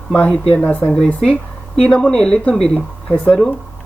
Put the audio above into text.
ಮಾಹಿತಿಯನ್ನು ಸಂಗ್ರಹಿಸಿ ಈ ನಮೂನೆಯಲ್ಲಿ ತುಂಬಿರಿ. ಹೆಸರು.